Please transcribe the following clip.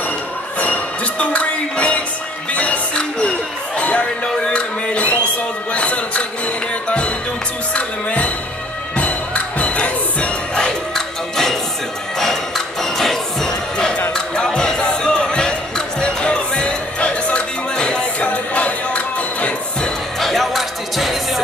Just the remix, VSC. You already know what it is, man. You folks Soulja Boy, tell them checking in everything we do too silly, man. Get silly. Get silly. Get silly. Y'all boys out love, man. Step up, man. That's OD money, I ain't calling party, y'all. Get silly. Y'all watch this, check this out.